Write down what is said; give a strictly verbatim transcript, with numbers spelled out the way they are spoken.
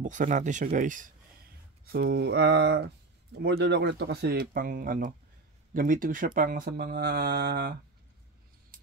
Buksan natin siya, guys. So, ah, uh, umorder ako nito kasi pang ano, gamitin ko siya pang sa mga.